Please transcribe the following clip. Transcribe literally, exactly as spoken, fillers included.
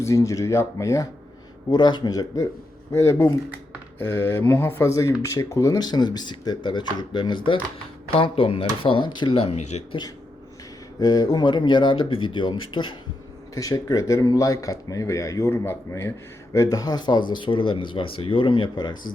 Zinciri yapmaya uğraşmayacaktır. Böyle bu e, muhafaza gibi bir şey kullanırsanız bisikletlerde çocuklarınızda pantolonları falan kirlenmeyecektir. E, umarım yararlı bir video olmuştur. Teşekkür ederim. Like atmayı veya yorum atmayı ve daha fazla sorularınız varsa yorum yaparak siz